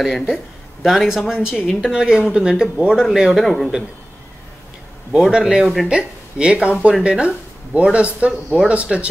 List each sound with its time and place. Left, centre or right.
0.0 s speech: centre
3.4 s speech: centre
5.5 s speech: centre